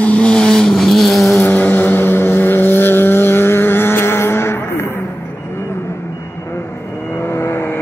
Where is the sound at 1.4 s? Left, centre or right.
Left.